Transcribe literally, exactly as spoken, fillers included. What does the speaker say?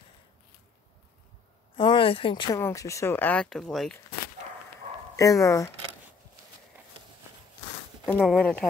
I don't really think chipmunks are so active, like, in the, in the wintertime.